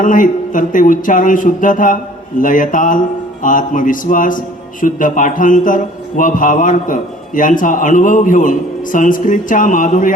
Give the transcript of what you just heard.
नाहीत, तर ते उच्चारण शुद्धता, लयताल, आत्मविश्वास, शुद्ध पाठांतर व भावार्थ यांचा अनुभव घेऊन संस्कृतच्या माधुर्य.